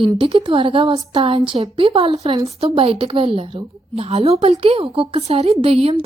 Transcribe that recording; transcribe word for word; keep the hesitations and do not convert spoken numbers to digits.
ఇంటికి త్వరగా వస్తా అని చెప్పి వాళ్ళ ఫ్రెండ్స్ తో బయటకు వెళ్ళారు. నా లోపలికి ఒక్కొక్కసారి దెయ్యం.